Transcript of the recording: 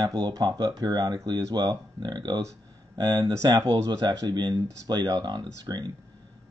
Sample will pop up periodically as well. There it goes. And the sample is what's actually being displayed out onto the screen.